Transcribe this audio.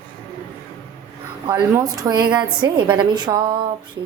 Almost হয়ে গেছে। এবার আমি সব।